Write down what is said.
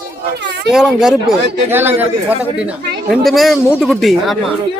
சேலம் கருப்பு. சேலம் கருப்பு பொட்டக்குட்டினா. ரெண்டுமே மூட்டுக்குட்டி. ஆமா.